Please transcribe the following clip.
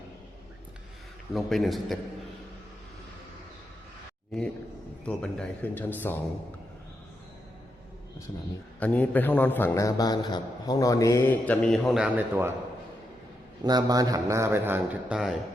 ลงไปหนึ่ง step นี่ตัวบันไดขึ้นชั้นสอง ลักษณะนี้ อันนี้เป็นห้องนอนฝั่งหน้าบ้านครับ ห้องนอนนี้จะมีห้องน้ำในตัว หน้าบ้านหันหน้าไปทางทิศใต้